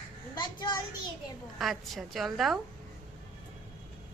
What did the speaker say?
এবার জল দিয়ে দেবো। আচ্ছা, জল দাও।